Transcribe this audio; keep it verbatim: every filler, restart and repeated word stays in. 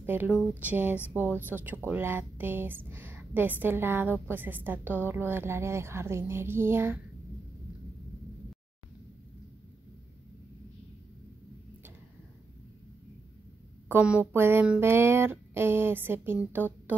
Peluches, bolsos, chocolates. De este lado pues está todo lo del área de jardinería. Como pueden ver, eh, se pintó todo.